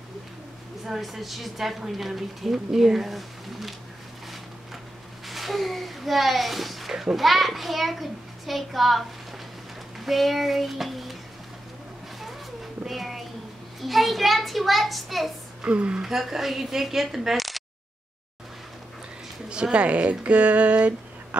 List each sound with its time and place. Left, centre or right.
0.8 s a woman's voice: centre
5.2 s a child's voice: centre
12.8 s a sound: centre
13.7 s a woman's voice: centre
15.6 s speech: right
16.0 s a woman's voice: centre
19.5 s speech: right